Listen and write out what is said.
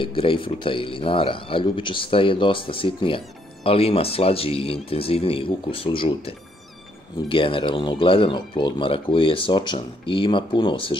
Grejpfruta ili nara, a ljubičasta je dosta sitnija, ali ima slađi i intenzivniji ukus od žute. Generalno gledano, plod marakuje je sočan i ima puno osveženja.